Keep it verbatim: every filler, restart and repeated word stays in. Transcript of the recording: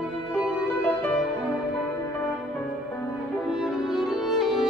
(no speech)